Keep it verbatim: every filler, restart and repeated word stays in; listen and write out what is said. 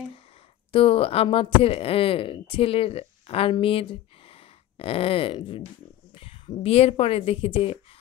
তো আমার ছেলে ছেলের আর মেয়ের বিয়ের পরে দেখি যে।